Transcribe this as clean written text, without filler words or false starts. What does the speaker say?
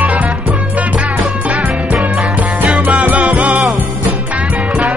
You my lover.